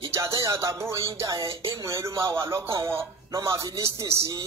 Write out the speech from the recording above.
Ìjà tẹ̀yìn àtàbúrò yín jà yẹn, aim yẹn ló máa wà lọ́kàn wọn, lọ́ máa fi listen sí.